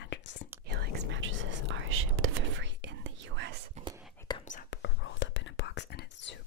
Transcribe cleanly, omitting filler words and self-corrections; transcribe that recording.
Mattress. Helix mattresses are shipped for free in the US. It comes up rolled up in a box and it's super.